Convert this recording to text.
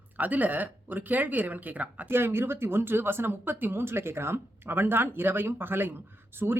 அதுல ஒரு கேள்வி இறைவன் கேட்கிறான். அத்தியாயம் 21 வசனம் 33 கேட்கிறான். அவன்தான் இரவையும் பகலையும் சூரிய